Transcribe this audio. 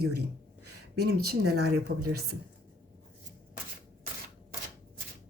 Göreyim. Benim için neler yapabilirsin?